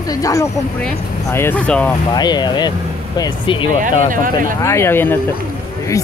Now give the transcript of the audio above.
Ya lo compré. A eso, vaya, a ver. Pues sí, vos estabas comprando. Ay, ya viene este.